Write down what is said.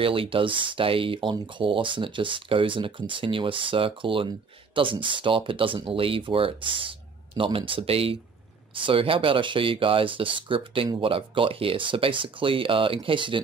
Really does stay on course, and it just goes in a continuous circle and doesn't stop, it doesn't leave where it's not meant to be. So how about I show you guys the scripting, what I've got here. So basically, in case you didn't